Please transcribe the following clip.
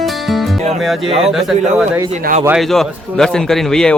અમે હજી દર્શન કરવા જઈએ છીએ ને આ ભાઈ જો દર્શન કરીને વહી આવ્યો.